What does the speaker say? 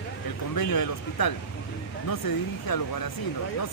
El convenio del hospital no se dirige a los huaracinos, no.